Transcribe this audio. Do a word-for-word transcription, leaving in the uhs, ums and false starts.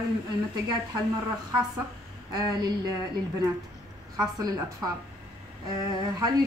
المنتجات هالمرة خاصة للبنات، خاصة للأطفال. هل.